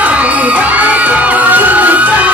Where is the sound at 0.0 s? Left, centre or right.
Right.